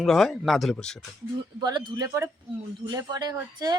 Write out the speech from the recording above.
হয়, না ধুলে পরিষ্কার থাকে। বলো, ধুলে পরে হচ্ছে।